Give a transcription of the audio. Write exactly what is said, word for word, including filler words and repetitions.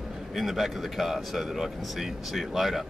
In the back of the car so that I can see, see it later.